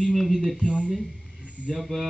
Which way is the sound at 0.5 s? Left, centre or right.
Left.